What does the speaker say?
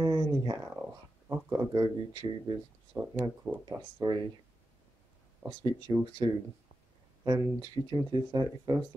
Anyhow, I've got to go, YouTubers. It's like now 3:15. I'll speak to you all soon. And if you come to the 31st.